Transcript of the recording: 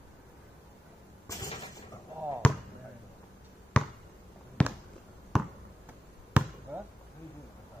Oh, man. Huh?